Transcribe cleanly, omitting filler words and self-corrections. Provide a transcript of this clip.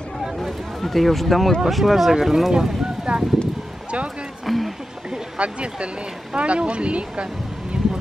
Это я уже домой пошла, завернула. Да. Чего вы говорите? А где остальные? Так, вон Лика.